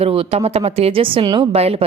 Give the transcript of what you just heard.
తమ తమ తేజస్సులను.